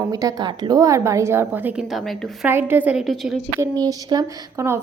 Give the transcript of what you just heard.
নবমীটা কাটলো। আর বাড়ি যাওয়ার পথে কিন্তু আমরা একটু ফ্রাইড রাইস আর একটু চিলি চিকেন নিয়ে এসেছিলাম, কারণ।